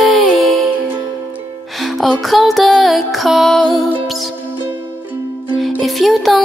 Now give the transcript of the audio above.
I'll call the cops if you don't.